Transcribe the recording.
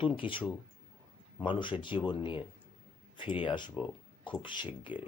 নতুন কিছু মানুষের জীবন নিয়ে ফিরে আসব খুব শিগগির।